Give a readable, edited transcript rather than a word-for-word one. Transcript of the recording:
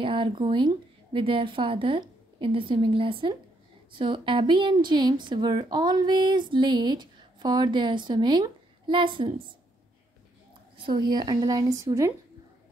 Are going with their father in the swimming lesson. So Abby and James were always late for their swimming lessons. So here underline, student.